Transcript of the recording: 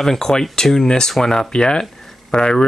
I haven't quite tuned this one up yet, but I